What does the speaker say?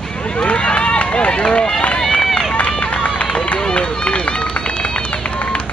Yeah, girl. Way to go with it, too.